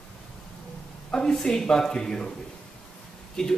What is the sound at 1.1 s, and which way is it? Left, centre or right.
Speech, centre.